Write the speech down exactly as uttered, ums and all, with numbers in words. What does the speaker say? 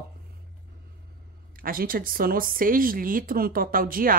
A gente adicionou seis litros no total de água.